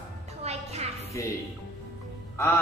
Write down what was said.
Toy cast. Okay.